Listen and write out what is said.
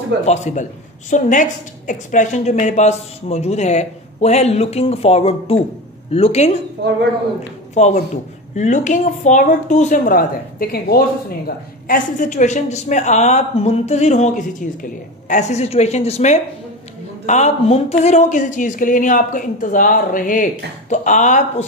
Possible. So next expression जो मेरे पास मौजूद है वो है looking forward to. Looking forward to. Forward to. Looking forward to से मुराद है, देखें गौर से सुनिएगा, ऐसी सिचुएशन जिसमें आप मुंतज़िर हों किसी चीज़ के लिए, ऐसी सिचुएशन जिसमें आप मुंतज़िर हों किसी चीज़ के लिए, यानी आपको इंतज़ार रहे, तो आप उस।